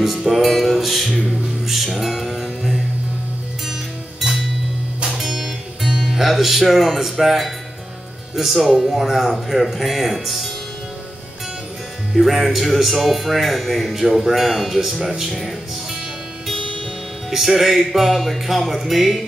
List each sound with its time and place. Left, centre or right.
0.0 s music: centre
5.0 s music: centre
8.4 s speech: centre
12.1 s speech: centre
16.5 s music: centre
17.3 s speech: centre